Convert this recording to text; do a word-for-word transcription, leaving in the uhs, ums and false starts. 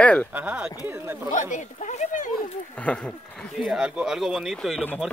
Él. Ajá, aquí no hay problema. Sí, algo, algo bonito y lo mejor.